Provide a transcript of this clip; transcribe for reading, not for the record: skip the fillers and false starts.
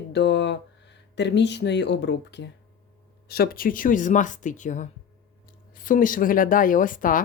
До термічної обробки, щоб чуть-чуть змастити його. Суміш виглядає ось так.